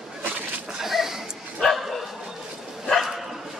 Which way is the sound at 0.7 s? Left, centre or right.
Centre.